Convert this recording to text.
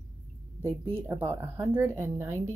They beat about 190